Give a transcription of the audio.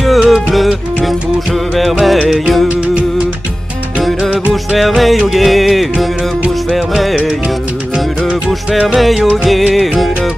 Yeux bleus, une bouche vermeille, une bouche vermeille au guet, une bouche vermeille, une bouche vermeille au guet, une.